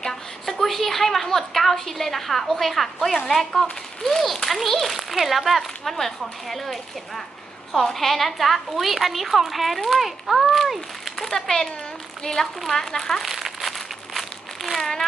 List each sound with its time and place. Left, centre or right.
0.0 s a woman's voice: centre
13.2 s crumpling: centre